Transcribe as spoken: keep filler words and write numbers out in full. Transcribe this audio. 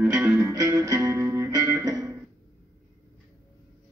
(no speech)